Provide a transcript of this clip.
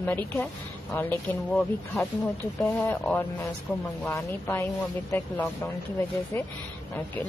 Turmeric है, और लेकिन वो अभी ख़त्म हो चुका है और मैं उसको मंगवा नहीं पाई हूँ अभी तक लॉकडाउन की वजह से।